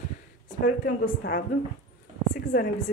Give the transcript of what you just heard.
Espero que tenham gostado. Se quiserem visitar.